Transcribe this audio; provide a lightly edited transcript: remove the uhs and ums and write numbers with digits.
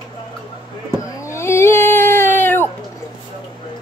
You.